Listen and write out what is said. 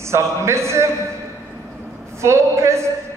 Submissive, focused.